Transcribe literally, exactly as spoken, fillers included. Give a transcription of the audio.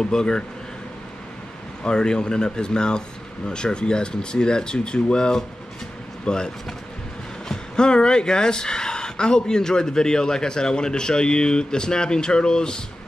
Booger already opening up his mouth. I'm not sure if you guys can see that too, too well, but all right, guys, I hope you enjoyed the video. Like I said, I wanted to show you the snapping turtles.